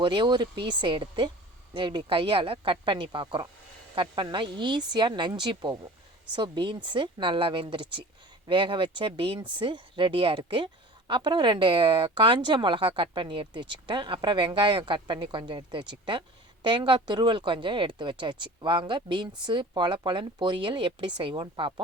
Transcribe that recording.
ஒரே ஒரு பீஸை எடுத்து இப்படி கையால் கட் பண்ணி பார்க்குறோம். கட் பண்ணால் ஈஸியாக நஞ்சி போகும். ஸோ பீன்ஸு நல்லா வெந்துருச்சு. வேக வச்ச பீன்ஸு ரெடியாக இருக்குது. அப்புறம் 2 காஞ்ச மிளகா கட் பண்ணி எடுத்து வச்சுக்கிட்டேன். அப்புறம் வெங்காயம் கட் பண்ணி கொஞ்சம் எடுத்து வச்சுக்கிட்டேன். தேங்காய் துருவல் கொஞ்சம் எடுத்து வச்சாச்சு. வாங்க பீன்ஸு பொல பொலன்னு பொரியல் எப்படி செய்வோன்னு பார்ப்போம்.